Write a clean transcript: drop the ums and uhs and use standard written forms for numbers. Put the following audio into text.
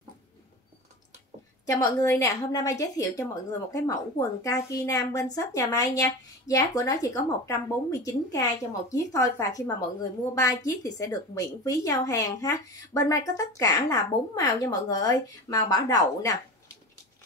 Chào mọi người nè, hôm nay Mai giới thiệu cho mọi người một cái mẫu quần kaki nam bên shop nhà Mai nha. Giá của nó chỉ có 149k cho một chiếc thôi, và khi mà mọi người mua 3 chiếc thì sẽ được miễn phí giao hàng ha. Bên Mai có tất cả là 4 màu nha mọi người ơi, màu bả đậu nè,